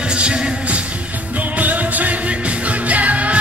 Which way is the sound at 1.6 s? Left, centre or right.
Right.